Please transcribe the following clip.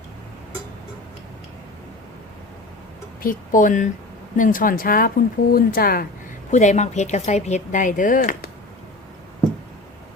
พริกป่น 1 ช้อนชาพูนๆ จ้า ผู้ใดมักเผ็ดก็ใส่เผ็ดได้เด้อ